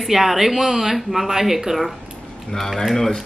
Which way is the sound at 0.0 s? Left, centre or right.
Centre.